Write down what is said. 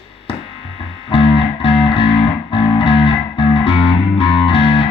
(no speech)